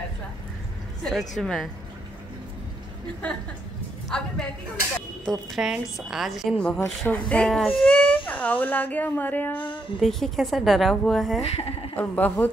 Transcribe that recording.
सच में। तो फ्रेंड्स आज दिन बहुत शुभ है। आज आउल आ गया हमारे यहाँ। देखिए कैसा डरा हुआ है और बहुत।